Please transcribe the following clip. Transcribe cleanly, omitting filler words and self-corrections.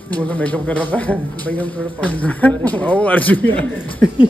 वो तो मेकअप कर रहा था भाई, हम थोड़ा पानी। आओ अर्जुन।